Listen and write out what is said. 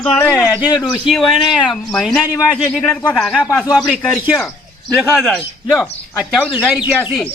અરે હજી તો ડોશી હોય ને મહિનાની વાત છે, નીકળે તો કોઈક આગા પાછું આપણી કરશે. દેખા જાય. લ્યો, આ 14,000 રૂપિયા છે.